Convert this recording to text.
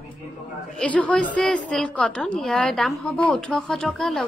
এইযোৰ হৈছে silk cotton, ইয়াৰ দাম হ'ব 1800 টকা।